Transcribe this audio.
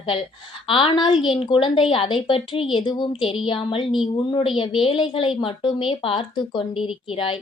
ஆனால் என் குழந்தை, அதை பற்றி எதுவும் தெரியாமல் நீ உன்னுடைய வேலைகளை மட்டுமே பார்த்து கொண்டிருக்கிறாய்.